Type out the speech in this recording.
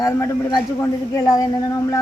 அது மட்டும் இப்படி வச்சு கொண்டு இருக்கல. அது என்னென்ன நம்மள.